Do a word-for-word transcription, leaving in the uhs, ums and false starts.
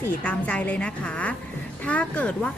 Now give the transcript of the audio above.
สีตามใจเลยนะคะ ถ้าเกิดว่า